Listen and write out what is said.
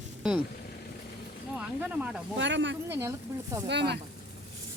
ಹ್ಞೂ, ಹಂಗನ ಮಾಡ, ಸುಮ್ಮನೆ ನೆಲಕ್ಕೆ ಬೀಳ್ತಾವೆ.